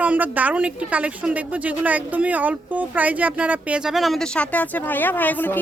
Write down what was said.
আমরা দারুণ একটি কালেকশন দেখব, যেগুলো একদমই অল্প প্রাইজে আপনারা পেয়ে যাবেন। আমাদের সাথে আছে ভাইয়া। ভাইয়াগুলো কি?